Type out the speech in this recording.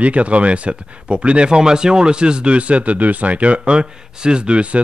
87. Pour plus d'informations, le 627-2511, 627.